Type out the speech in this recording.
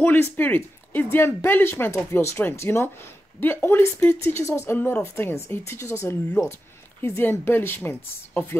Holy Spirit is the embellishment of your strength. You know, the Holy Spirit teaches us a lot of things. He teaches us a lot. He's the embellishment of your